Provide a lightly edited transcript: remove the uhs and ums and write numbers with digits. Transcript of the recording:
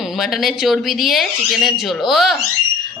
মাটনের চর্বি দিয়ে চিকেনের ঝোল। ও।